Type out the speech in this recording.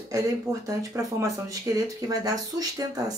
Ele é importante para a formação de esqueleto, que vai dar sustentação.